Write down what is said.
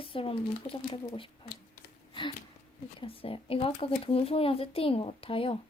로 한번 포장을 해보고 싶어요. 이렇게 왔어요. 이거 아까 그 동송이랑 세트인 것 같아요.